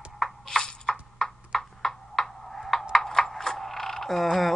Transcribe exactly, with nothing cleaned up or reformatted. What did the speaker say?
Uh,